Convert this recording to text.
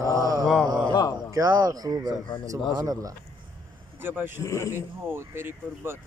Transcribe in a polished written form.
वाह वाह, क्या खूब है, सुभान अल्लाह। जब हश्र का दिन हो तेरी कुर्बत।